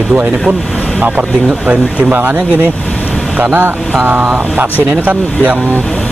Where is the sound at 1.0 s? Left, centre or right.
Right.